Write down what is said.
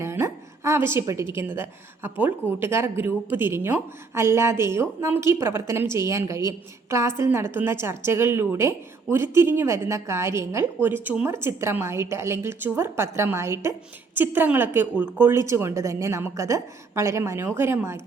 ആണ് ആവശ്യപ്പെട്ടിരിക്കുന്നത്. അപ്പോൾ കൂട്ടുകാർ ഗ്രൂപ്പ് തിരിഞ്ഞോ അല്ലാതെയോ നമുക്ക് ഈ പ്രവർത്തനം ചെയ്യാൻ കഴിയും. ക്ലാസ്സിൽ നടത്തുന്ന ചർച്ചകളിലൂടെ ഉരുത്തിരിഞ്ഞു വരുന്ന കാര്യങ്ങൾ ഒരു ചുമർ ചിത്രമായിട്ട് അല്ലെങ്കിൽ ചുവർ പത്രമായിട്ട് ചിത്രങ്ങളൊക്കെ ഉൾക്കൊള്ളിച്ചുകൊണ്ട് തന്നെ നമുക്കത് വളരെ മനോഹരമാക്കി.